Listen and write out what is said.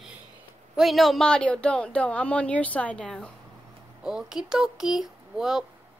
Wait, no, Mario, don't. I'm on your side now. Okie dokie. Well,